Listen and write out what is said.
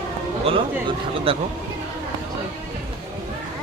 বলো, ঠাকুর দেখো।